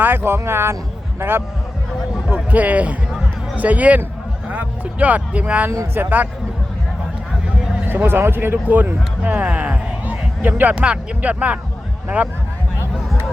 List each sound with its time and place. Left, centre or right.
0.0 s speech: right
2.3 s a man's voice: right
5.9 s speech: right
7.9 s speech: right
8.7 s speech: right
10.8 s speech: right